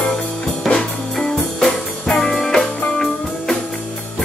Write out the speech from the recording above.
(no speech)